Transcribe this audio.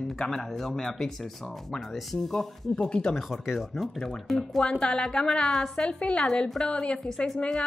Cámaras de 2 megapíxeles o, bueno, de 5, un poquito mejor que 2, ¿no? Pero bueno. En cuanto a la cámara selfie, la del Pro 16 megapíxeles.